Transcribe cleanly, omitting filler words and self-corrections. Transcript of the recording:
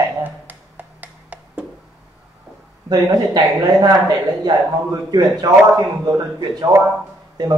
Nha. Thì nó sẽ chạy lên ha, chạy lên vậy. Mọi người chuyển số, khi mọi người chuyển số thì mọi